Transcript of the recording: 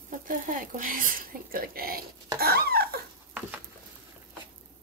What the heck? Why isn't it clicking? Ah!